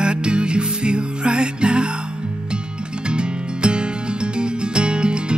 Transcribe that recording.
How do you feel right now?